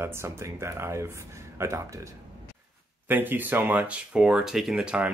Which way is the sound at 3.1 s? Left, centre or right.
Right.